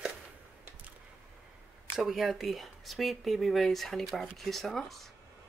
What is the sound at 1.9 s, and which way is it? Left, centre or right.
A woman's voice, centre.